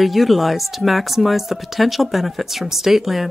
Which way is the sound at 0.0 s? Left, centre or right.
Centre.